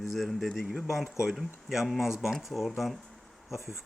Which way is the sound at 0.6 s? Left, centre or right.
Centre.